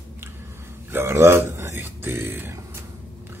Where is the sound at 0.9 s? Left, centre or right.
Right.